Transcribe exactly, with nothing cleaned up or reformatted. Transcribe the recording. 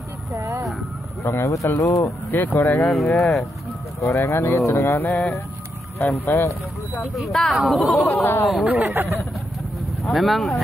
Tiga. Rong ewu telu. Ki gorengan ya. Gorengan iki Oh. jenengane tempe. Tahu. Memang.